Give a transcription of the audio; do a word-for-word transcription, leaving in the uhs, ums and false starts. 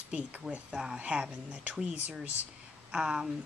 Speak with uh, having the tweezers. Um,